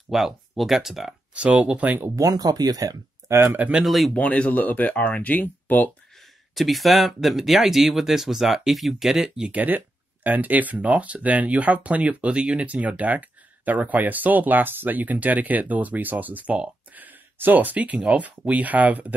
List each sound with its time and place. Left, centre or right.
0.1 s speech: centre
1.3 s speech: right
3.4 s speech: right
3.8 s speech: centre
4.1 s speech: left
6.5 s speech: centre
9.2 s speech: centre
9.6 s speech: right